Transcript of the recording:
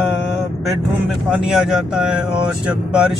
Bedroom में पानी आ जाता है और जब बारिश।